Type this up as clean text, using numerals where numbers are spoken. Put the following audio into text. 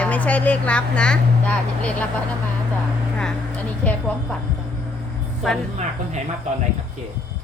ไม่ใช่เลขลับนะ จ้าเลขรับบ้านมาจ้ะ ค่ะ อันนี้แค่ความฝันจ้ะ ส่วนมากคนไหมาตอนไหนครับเจ?